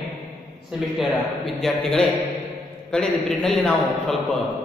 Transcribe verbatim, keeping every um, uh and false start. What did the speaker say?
Semester ವಿದ್ಯಾರ್ಥಿಗಳೇ, ಕಳೆದ ಪೀರಿಯಡ್ನಲ್ಲಿ ನಾವು ಸ್ವಲ್ಪ.